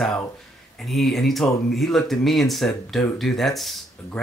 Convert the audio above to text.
Out, and he told me, he looked at me and said, dude, that's aggressive.